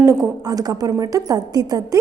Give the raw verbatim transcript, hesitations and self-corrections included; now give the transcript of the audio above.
நின்றுக்கும். அதுக்கப்புறமேட்டு தத்தி தத்தி.